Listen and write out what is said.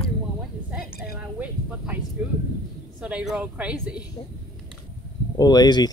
What you said, they like wheat but tastes good, so they grow crazy. All easy.